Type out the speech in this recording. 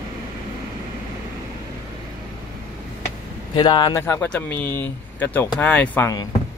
เพดานนะครับก็จะมีกระจกให้ฝั่ง